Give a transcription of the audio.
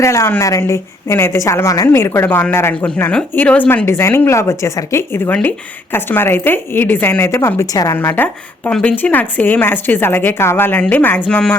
ఎలా ఉన్నారండి? నేనైతే చాలా బాగున్నాను, మీరు కూడా బాగున్నారు అనుకుంటున్నాను. ఈరోజు మన డిజైనింగ్ బ్లాగ్ వచ్చేసరికి ఇదిగోండి, కస్టమర్ అయితే ఈ డిజైన్ అయితే పంపించారనమాట. పంపించి నాకు సేమ్ యాస్టీస్ అలాగే కావాలండి, మ్యాక్సిమం.